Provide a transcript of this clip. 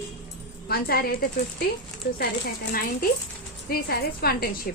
One sari అయితే 50, two saris అయితే 90, three saris 110 ship.